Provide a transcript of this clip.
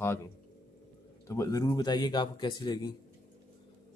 दूँ। तो ज़रूर बताइएगा आपको कैसी लगी।